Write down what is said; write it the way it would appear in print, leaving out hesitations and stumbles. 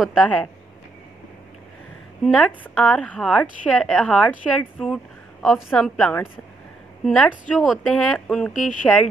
होता है। Nuts are hard shelled fruit of some plants. Nuts जो होते हैं उनकी शेल।